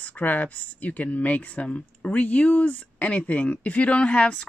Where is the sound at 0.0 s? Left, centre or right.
Left.